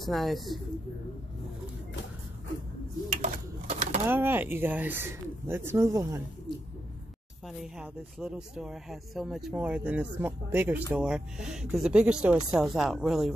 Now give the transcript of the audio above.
Nice. All right, you guys, let's move on. Funny how this little store has so much more than the bigger store, because the bigger store sells out really,